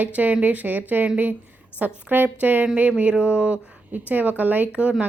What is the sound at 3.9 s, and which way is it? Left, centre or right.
A woman's voice, right.